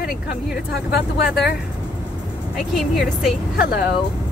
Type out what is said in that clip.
I didn't come here to talk about the weather. I came here to say hello.